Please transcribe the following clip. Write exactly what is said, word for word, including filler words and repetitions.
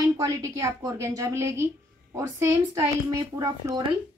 Quality की आपको organza मिलेगी और सेम स्टाइल में पूरा फ्लोरल।